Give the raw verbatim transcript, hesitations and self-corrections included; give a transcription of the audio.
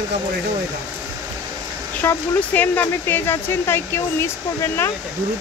কাপড় এটাও এটা। সবগুলো সেম দামে পেয়ে যাচ্ছেন, তাই কেউ মিস করবেন না। দ্রুত।